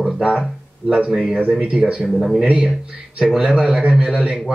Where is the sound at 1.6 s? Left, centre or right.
Right.